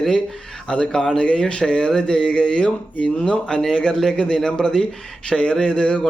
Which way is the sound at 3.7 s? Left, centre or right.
Left.